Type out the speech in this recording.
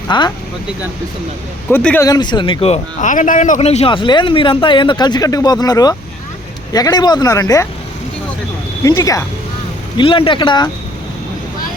కొద్దిగా కనిపిస్తుంది నీకు. ఆగండి ఆగండి ఒక నిమిషం. అసలు ఏంది మీరంతా ఏందో కలిసి కట్టుకుపోతున్నారు? ఎక్కడికి పోతున్నారండి? ఇంటికా? ఇల్లు అంటే ఎక్కడ?